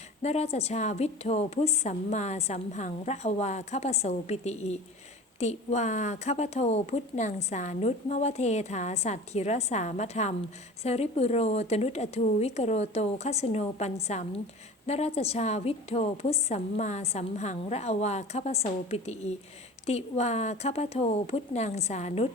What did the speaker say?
นราชชาวิทโทพุทธัมมาสัมหังระอวาคปโสปิติอิ ติวาคปโทพุทธนังสานุตมวเทถาสัตถิรสามธรรมสริปุโรตนุตอทูวิกโรโตคัสโนปันสัมนราชชาวิทโทพุทธัมมาสัมหังระอวาคปโสปิติอิติวาคปโทพุทธนังสานุต